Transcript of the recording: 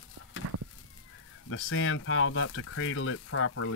The sand piled up to cradle it properly.